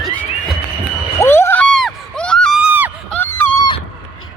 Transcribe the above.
Oha! Oha! Oha!